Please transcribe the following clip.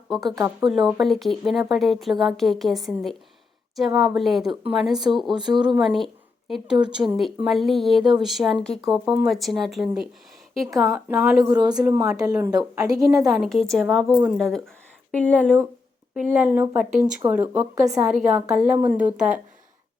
ఒక కప్పు లోపలికి వినపడేట్లుగా కేకేసింది. జవాబు లేదు. మనసు ఉసూరుమని నిట్టూర్చింది. మళ్ళీ ఏదో విషయానికి కోపం వచ్చినట్లుంది. ఇక 4 రోజులు మాటలుండవు. అడిగిన దానికి జవాబు ఉండదు. పిల్లలను పట్టించుకోడు. ఒక్కసారిగా కళ్ళ ముందు.